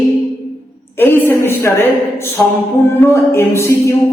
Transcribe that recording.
এই সেমিস্টারে সম্পূর্ণ এমসিকিউ।